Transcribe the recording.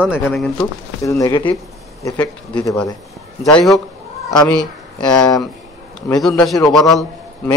এখানে কিন্তু কিছু নেগেটিভ এফেক্ট দিতে পারে। যাই হোক, আমি মিথুন রাশির ওভারঅল মে।